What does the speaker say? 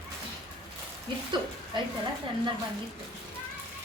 ಇತ್ತು, ಐತಲ್ಲ ಸಂದರ್ಭ ಹಂಗಿತ್ತು.